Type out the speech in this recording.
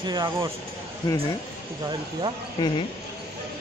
6 अगस्त join किया।